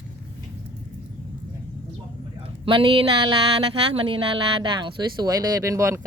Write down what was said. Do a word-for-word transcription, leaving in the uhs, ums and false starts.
มณีนาลานะคะมณีนาลาด่างสวยๆเลยเป็นบอน